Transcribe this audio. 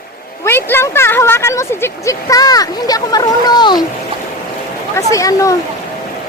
Wait lang ta, hawakan mo si Jik Jik ta. Hindi ako marunong. Kasi ano,